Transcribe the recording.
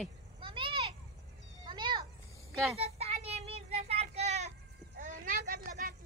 Mummy, mummy हो. काय? सानिया मिर्झा सारखं नाकातलं घातलं.